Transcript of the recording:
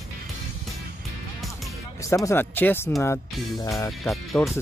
Estamos en la Chestnut y la 14.